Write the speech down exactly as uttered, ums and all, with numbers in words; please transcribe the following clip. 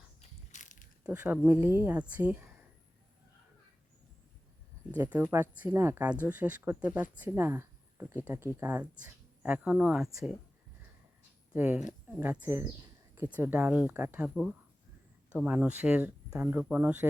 তো সব মিলিয়েই আছি, যেতেও পারছি না, কাজও শেষ করতে পারছি না। টুকিটাকি কাজ এখনও আছে, যে গাছের কিছু ডাল কাটাবো, তো মানুষের ধান রোপণও শেষ।